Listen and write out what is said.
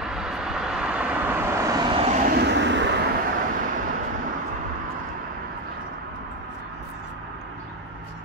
(no speech)